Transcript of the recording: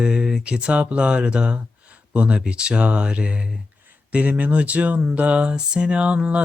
Kitaplarda buna bir çare. Dilimin ucunda seni anlat.